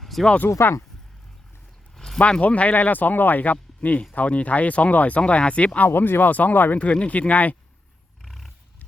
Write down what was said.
สิเว้าสู่ฟัง บ้านผมไถไร่ละ200ครับ นี่เท่านี้ไถ200 250เอาผมสิเว้า200เป็นพื้นยังคิดไง